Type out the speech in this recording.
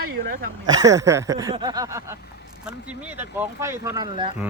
อยู่แล้วทำนี่ มันสิมีแต่กองไฟเท่านั้นแหละ